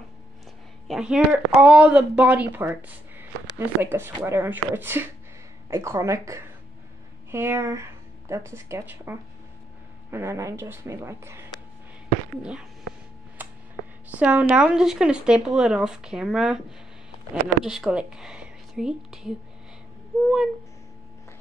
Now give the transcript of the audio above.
Yeah, here are all the body parts. It's like a sweater and shorts. Iconic. Hair. That's a sketch. Oh. And then I just made like, yeah. So now I'm just going to staple it off camera. And I'll just go like 3, 2, 1.